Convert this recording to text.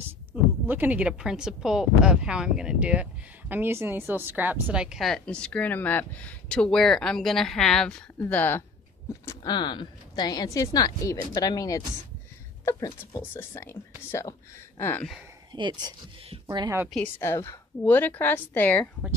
Looking to get a principle of how I'm going to do it. I'm using these little scraps that I cut and screwing them up to where I'm going to have the thing. And see, it's not even, but I mean, it's the principle's the same. So we're going to have a piece of wood across there, which